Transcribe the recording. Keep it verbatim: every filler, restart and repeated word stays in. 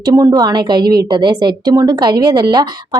മുണ്ടുമാണ് കഴുകിയിട്ടത്. Set മുണ്ടും കഴുകിയതല്ല.